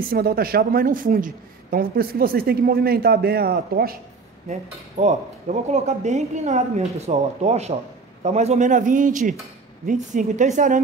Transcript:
Cima da outra chapa, mas não funde. Então por isso que vocês têm que movimentar bem a tocha, né? Ó, eu vou colocar bem inclinado mesmo, pessoal. A tocha, ó, tá mais ou menos a 20, 25. Então esse arame